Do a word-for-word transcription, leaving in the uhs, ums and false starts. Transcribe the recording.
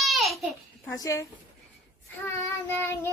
다시 해. 사랑해.